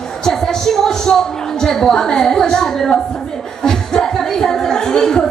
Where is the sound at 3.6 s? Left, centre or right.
Centre.